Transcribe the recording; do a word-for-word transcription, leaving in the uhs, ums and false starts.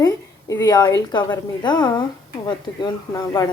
ఇది oil cover మీద వత్తుకుంటున్నా వడ.